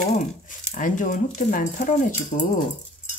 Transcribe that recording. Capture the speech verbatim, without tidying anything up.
안 좋은 흙들만 털어내주고.